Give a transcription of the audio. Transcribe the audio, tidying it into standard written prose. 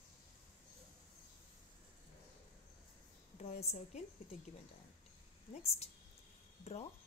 Draw a circle with a given diameter. Next, draw